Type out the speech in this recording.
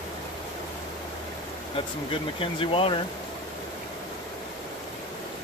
That's some good McKenzie water.